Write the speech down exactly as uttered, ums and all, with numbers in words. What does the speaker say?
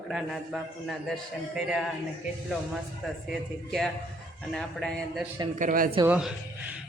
બાકડાનાથ બાપુના દર્શન કર્યા અને કેટલો મસ્ત છે જગ્યા. અને આપણે અહીંયા દર્શન કરવા જવો.